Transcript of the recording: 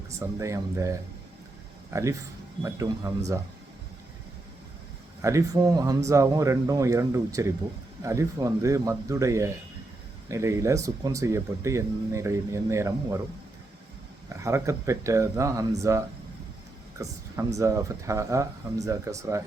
சந்தேகம். இந்த அலிஃப் மற்றும் ஹம்சா, அலிஃபும் ஹம்சாவும் ரெண்டும் இரண்டு உச்சரிப்பு. அலிஃப் வந்து மத்துடைய நிலையில் சுக்குன் செய்யப்பட்டு என் நிலையில் எந்நேரமும் வரும். ஹரக்கத் பெற்றது தான் ஹம்சா. ஹம்சா ஃபத்ஹா அ, ஹம்சா கஸ்ரா.